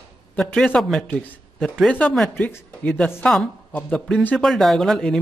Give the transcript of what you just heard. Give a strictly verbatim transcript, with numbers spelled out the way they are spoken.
The trace of matrix. The trace of matrix is the sum of the principal diagonal elements.